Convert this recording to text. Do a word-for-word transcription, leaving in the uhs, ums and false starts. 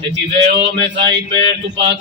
Ετιδεόμεθα υπέρ του Πατρός.